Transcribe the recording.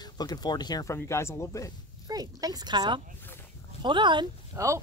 Looking forward to hearing from you guys in a little bit. Great. Thanks, Kyle. Hold on. Oh.